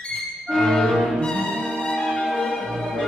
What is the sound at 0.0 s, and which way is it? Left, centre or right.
Music, centre.